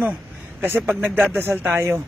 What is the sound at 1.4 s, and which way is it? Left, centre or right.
Speech, right.